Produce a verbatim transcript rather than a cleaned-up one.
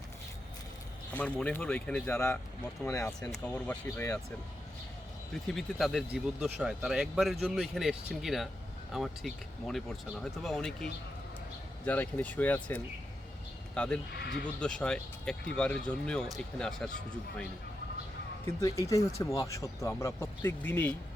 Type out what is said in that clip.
আমার মনে হলো এখানে যারা বর্তমানে আছেন, কবরবাসী হয়ে আছেন, পৃথিবীতে তাদের জীবদ্দশায় তারা একবারের জন্য এখানে এসেছেন কিনা আমার ঠিক মনে পড়ছে না। হয়তোবা অনেকেই যারা এখানে শুয়ে আছেন তাদের জীবদ্দশায় একটি বারের জন্যেও এখানে আসার সুযোগ হয়নি। কিন্তু এটাই হচ্ছে মহাসত্য, আমরা প্রত্যেক দিনেই।